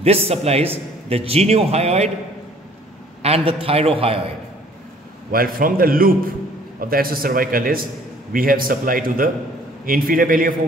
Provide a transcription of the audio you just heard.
This supplies the geniohyoid and the thyrohyoid, while from the loop of the ansa cervicalis, we have supply to the inferior belly of